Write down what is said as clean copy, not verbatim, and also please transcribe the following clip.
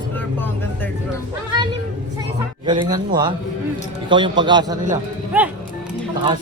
Floor po hanggang third floor po. Ang anim sa isang Galingan mo ha. Ikaw yung pag-asa nila. Saka.